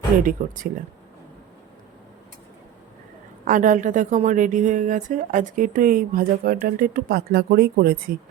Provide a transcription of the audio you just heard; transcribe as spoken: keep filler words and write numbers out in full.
Ready করছিলাম। আর ডালটা দেখো আমার রেডি হয়ে গেছে। আজকে একটু এই ভাজা করার ডালটা একটু পাতলা করেই করেছি।